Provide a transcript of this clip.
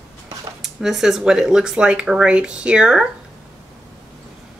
This is what it looks like right here.